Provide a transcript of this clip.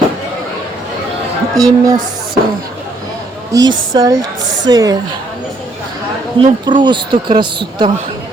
І м'ясо, і сальце. Ну просто красота.